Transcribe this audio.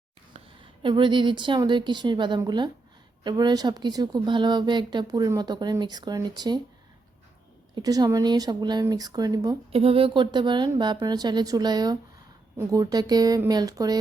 এরপরে দিয়ে দিচ্ছি আমাদের কিশমিশ বাদামগুলো। এরপরে সব কিছু খুব ভালোভাবে একটা পুরের মতো করে মিক্স করে নিচ্ছি। একটু সময় নিয়ে সবগুলো আমি মিক্স করে নিব। এভাবেও করতে পারেন বা আপনারা চাইলে চুলায়ও গুড়টাকে মেল্ট করে।